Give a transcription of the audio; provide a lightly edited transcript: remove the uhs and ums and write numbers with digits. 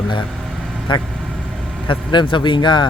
นะครับ ถ้าเริ่มสวิงก็